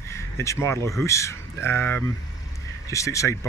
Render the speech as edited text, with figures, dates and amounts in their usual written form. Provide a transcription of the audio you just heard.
Inchmahome Hoose, just outside